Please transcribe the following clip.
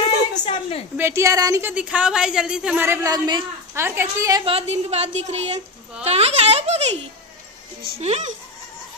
सामने। बेटिया रानी को दिखाओ भाई जल्दी से हमारे ब्लॉग में। और कैसी है, बहुत दिन के बाद दिख रही है, कहाँ गायब हो गई?